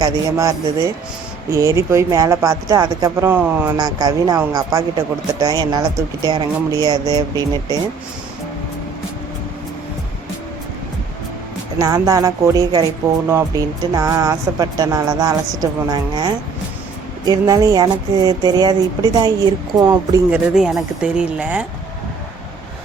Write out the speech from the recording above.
அதிகமாக இருந்தது. ஏறி போய் மேலே பார்த்துட்டு அதுக்கப்புறம் நான் கவினை அவங்க அப்பா கிட்டே கொடுத்துட்டேன், என்னால் தூக்கிட்டே இறங்க முடியாது அப்படின்னுட்டு. நான் தான் ஆனால் கோடியக்கரை போகணும் அப்படின்ட்டு நான் ஆசைப்பட்டனால தான் அழைச்சிட்டு போனாங்க. இருந்தாலும் எனக்கு தெரியாது இப்படி தான் இருக்கும் அப்படிங்கிறது எனக்கு தெரியல.